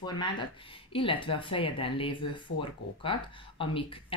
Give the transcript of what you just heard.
Formádat, illetve a fejeden lévő forgókat, amik